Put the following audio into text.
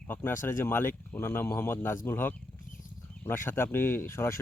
হক নার্সারির যে মালিক, ওনার নাম মোহাম্মদ নাজমুল হক। ওনার সাথে আপনি সরাসরি।